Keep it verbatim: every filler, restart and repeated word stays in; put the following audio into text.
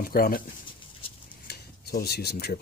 Grommet. So I'll just use some triple.